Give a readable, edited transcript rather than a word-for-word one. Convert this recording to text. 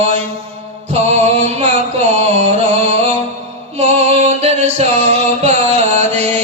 ক্ষমা কর মোদের সবারে।